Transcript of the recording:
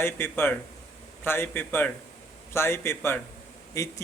Paper, fly paper, fly paper. এই।